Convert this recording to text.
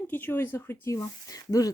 Чогось захотіла. Дуже.